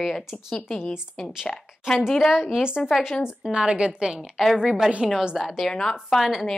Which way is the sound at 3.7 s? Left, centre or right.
Right.